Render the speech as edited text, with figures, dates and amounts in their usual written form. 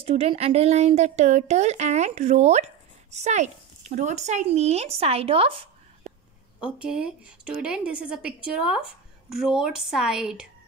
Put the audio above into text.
Student, underline the turtle and road side. Roadside means side of. Okay, student, this is a picture of roadside.